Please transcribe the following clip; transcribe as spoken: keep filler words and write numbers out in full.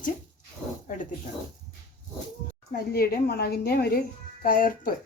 എടുത്തിട്ടുണ്ട്. മല്ലിയുടെയും മുളകിന്റെയും ഒരു കയർപ്പ്.